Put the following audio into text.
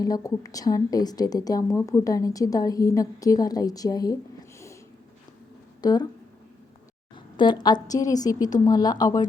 खूप छान टेस्ट येते, त्यामुळं फुटाण्याची डाळ ही नक्की घालायची आहे. तर आजची रेसिपी तुम्हाला आवडली.